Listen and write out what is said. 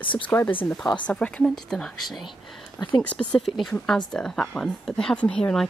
Subscribers in the past, I've recommended them actually. I think specifically from Asda, that one, but they have them here in